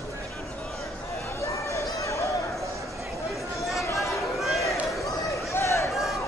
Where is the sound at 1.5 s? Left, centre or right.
Left.